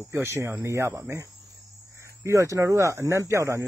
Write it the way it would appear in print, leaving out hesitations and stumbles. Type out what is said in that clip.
ပျော်ရွှင်အောင်နေရပါမယ်။ပြီးတော့ကျွန်တော်တို့ကအနံ့ပျောက်တာမျိုး။